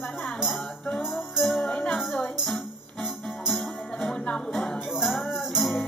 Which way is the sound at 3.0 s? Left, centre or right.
Left.